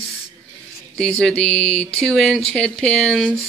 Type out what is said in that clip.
These are the 2-inch head pins.